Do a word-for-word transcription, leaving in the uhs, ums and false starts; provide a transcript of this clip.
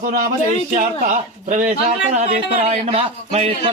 నామధేష్యార్థ ప్రవేశార్థ నాగేశ్వరాయ నమః మహేశ్వర.